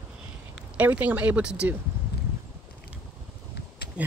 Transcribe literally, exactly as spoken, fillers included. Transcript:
Everything I'm able to do.